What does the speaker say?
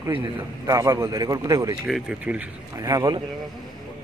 করিস নি তো? তা আবার বলতো, রেকর্ড কোথায় করেছি? এই তো চলছে। হ্যাঁ বলো।